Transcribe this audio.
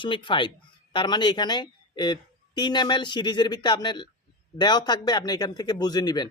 5, তার মানে এখানে 3 ml সিরিজের ভিতরে আপনার দেওয়া থাকবে, আপনি এখান থেকে বুঝে নেবেন।